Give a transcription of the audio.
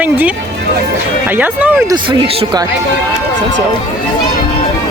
Енді. А я знову йду своїх шукати.